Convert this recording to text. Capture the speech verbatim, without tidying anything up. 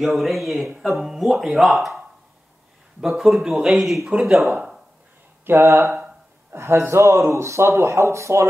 گەورەی هەموو عێراق بە کورد و غەیری کوردەوە کە هەزار و سەد و حەوت ساڵ.